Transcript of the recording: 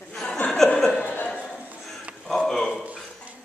Uh-oh.